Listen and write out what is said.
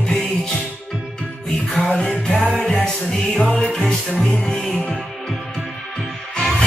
Beach. We call it paradise, so the only place that we need.